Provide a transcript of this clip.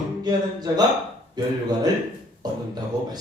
경계하는 자가 면류관을 얻는다고.